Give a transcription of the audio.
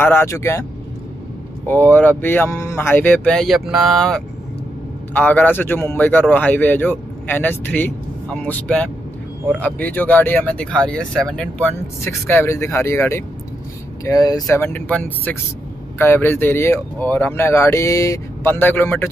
बाहर आ चुके हैं और अभी हम हाईवे पे हैं। ये अपना आगरा से जो मुंबई का हाईवे है जो NH3, हम उस पे हैं। और अभी जो गाड़ी हमें दिखा रही है 17.6 का एवरेज दिखा रही है गाड़ी, क्या 17.6 का एवरेज दे रही है। और हमने गाड़ी 15 किलोमीटर।